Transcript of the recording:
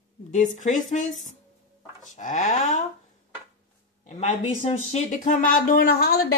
This Christmas, child, it might be some shit to come out during the holiday.